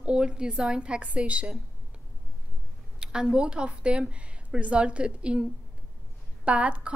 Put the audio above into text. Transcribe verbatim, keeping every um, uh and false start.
Old design taxation, and both of them resulted in bad.